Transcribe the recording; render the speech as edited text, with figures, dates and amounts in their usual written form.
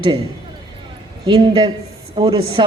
இந்த ஒரு.